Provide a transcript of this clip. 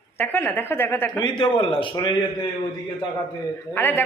দেখো না, দেখো দেখো দেখো। তুমি তো বললা সরে যেতে, ওদিকে তাকাতে। আরে।